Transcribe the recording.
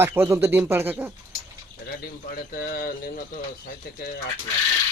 মাস পর্যন্ত ডিম পাড় কাকা? এটা ডিম পাড়েতে নিম্নত 6 থেকে 8 মাস।